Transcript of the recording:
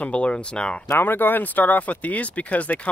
Some balloons now. Now I'm going to go ahead and start off with these because they come